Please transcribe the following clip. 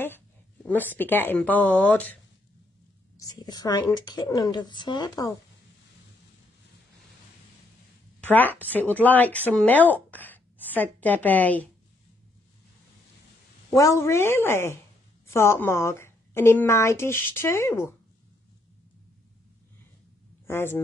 It must be getting bored. See the frightened kitten under the table. Perhaps it would like some milk, said Debbie. Well, really, thought Mog, and in my dish too. There's